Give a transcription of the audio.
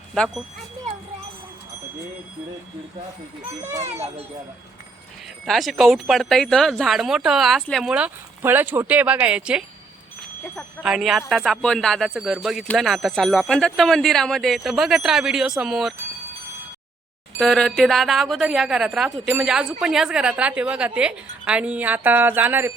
दाखव. तर असे कौट पडता इथं, झाड मोठं असल्यामुळं फळं छोटे आहे बघा याचे. आणि आताच आपण दादाचं घर बघितलं ना, आता चाललो आपण दत्त मंदिरामध्ये. तर बघत राहा व्हिडिओ समोर. तर ते दादा अगोदर ह्या घरात राहत होते, म्हणजे अजून पण ह्याच घरात राहते बघा ते. आणि आता जाणार आहे.